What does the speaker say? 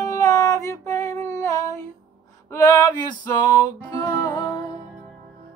Love you, baby, love you. Love you so good.